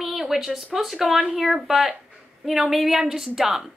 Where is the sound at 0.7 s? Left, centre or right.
Centre.